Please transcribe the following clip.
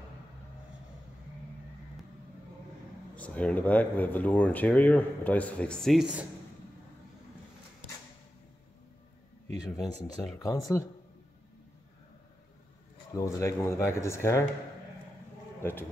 So here in the back we have velour interior with Isofix seats, heater vents and center console. Loads of legroom in the back of this car. Electric.